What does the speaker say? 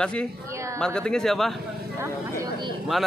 Kasih. Iya. Marketingnya siapa? Mas Yogi. Mana?